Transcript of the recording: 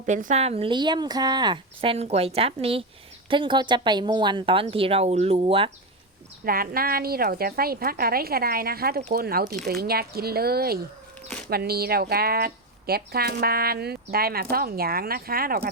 เป็นสามเหลี่ยมค่ะ เส้นก๋วยจั๊บนี้ ถึงเขาจะไปมวนตอนที่เราลวก ราดหน้านี่เราจะใส่ผักอะไรก็ได้นะคะ ทุกคนเอาที่ตัวเองอยากกินเลย วันนี้เราก็เก็บข้างบ้านได้มาซ่องอย่างนะคะ เราก็